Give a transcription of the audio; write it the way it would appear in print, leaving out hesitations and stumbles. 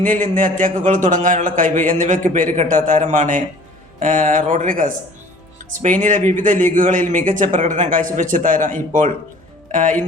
പിന്നിൽ നിന്ന് അറ്റാക്കുകൾ തുടങ്ങാനുള്ള കഴിവ് എന്നിവയ്ക്ക് പേരുകേട്ട താരമാണ് റോഡ്രിഗസ്. സ്പെയിനിലെ വിവിധ ലീഗുകളിൽ മികച്ച പ്രകടനം കാഴ്ചവെച്ച താരം ഇപ്പോൾ.